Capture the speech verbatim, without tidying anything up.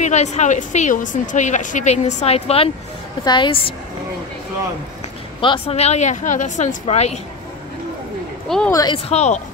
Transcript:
Realise how it feels until you've actually been inside one of those. Oh, sun. What, something? Oh yeah, oh, that sun's bright. Oh, that is hot.